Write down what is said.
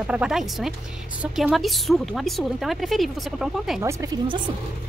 Para guardar isso, né? Só que é um absurdo, um absurdo. Então é preferível você comprar um container. Nós preferimos assim.